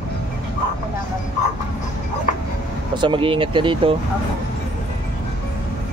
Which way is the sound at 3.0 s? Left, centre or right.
Right.